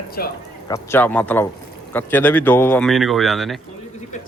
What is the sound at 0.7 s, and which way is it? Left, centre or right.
Speech, centre.